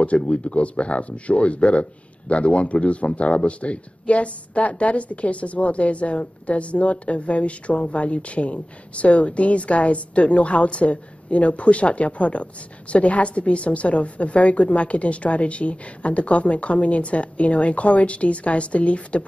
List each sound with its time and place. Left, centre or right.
0.0 s speech: left